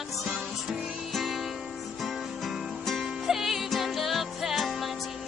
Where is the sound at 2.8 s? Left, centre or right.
Centre.